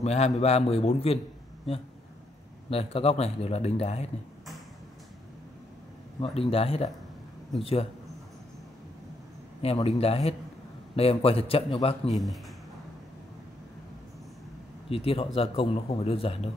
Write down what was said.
12, 13, 14 viên nhá. Đây, các góc này đều là đính đá hết này. Mọi đính đá hết ạ. Được chưa? Em nó đính đá hết. Đây em quay thật chậm cho bác nhìn này. Chi tiết họ gia công nó không phải đơn giản đâu.